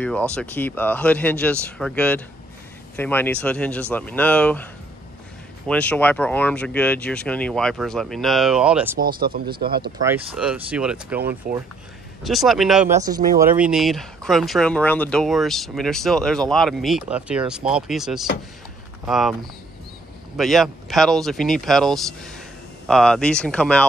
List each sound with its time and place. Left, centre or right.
0.3 s speech: centre
5.7 s speech: centre
8.9 s speech: right
10.0 s speech: centre
20.3 s speech: centre